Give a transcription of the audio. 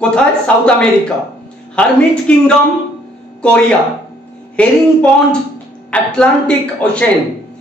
কোথায়? South America. Hermit Kingdom Korea. Herring Pond Atlantic Ocean.